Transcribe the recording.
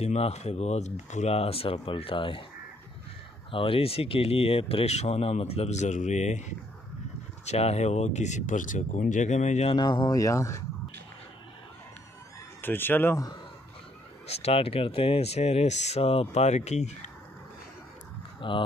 दिमाग पे बहुत बुरा असर पड़ता है और इसी के लिए फ्रेश होना मतलब ज़रूरी है, चाहे वो किसी पुरसकून जगह में जाना हो या। तो चलो स्टार्ट करते हैं सैर इस पार्क की।